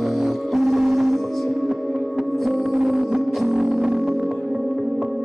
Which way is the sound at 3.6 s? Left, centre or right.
Centre.